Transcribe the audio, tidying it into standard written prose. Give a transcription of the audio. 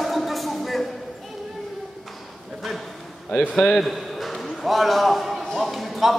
De s'ouvrir. Allez Fred. Voilà, tranquille, travaille.